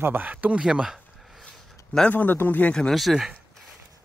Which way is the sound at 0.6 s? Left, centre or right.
Centre.